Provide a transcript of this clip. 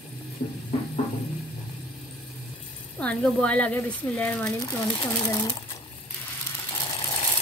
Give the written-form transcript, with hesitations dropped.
पानी को बॉयल आ गया। बिस्मिल्लाहिर्रहमानिर्रहीम। कलौंजी शामिल करेंगे।